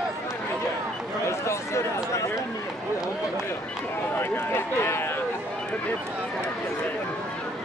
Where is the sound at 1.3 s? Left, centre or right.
Left.